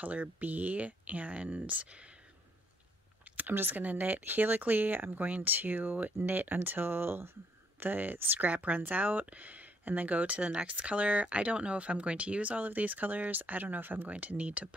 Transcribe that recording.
Color B, and I'm just going to knit helically. I'm going to knit until the scrap runs out and then go to the next color. I don't know if I'm going to use all of these colors. I don't know if I'm going to need to